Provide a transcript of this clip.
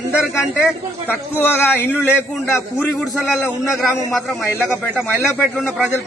అందరికంటే తక్కువగా ఇల్లు లేకుండా పూరి గుడిసెలలో ఉన్న గ్రామం మాత్రం మా ఎల్లక్కపేట. మా ఎల్లకపేటలో ఉన్న ప్రజలు.